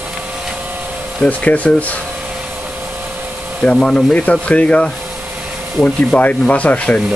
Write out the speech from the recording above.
des Kessels, der Manometerträger und die beiden Wasserstände.